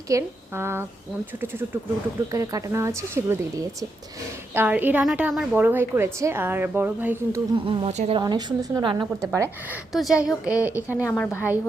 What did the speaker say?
Chicken ছোটো ছোটো টুকরো টুকরো করে কাটানো আছে, সেগুলো দিয়ে দিয়েছি। আর এই রান্নাটা আমার বড় ভাই করেছে, আর বড় ভাই কিন্তু মজাদার অনেক সুন্দর সুন্দর রান্না করতে পারে। তো যাই হোক, এখানে আমার ভাই।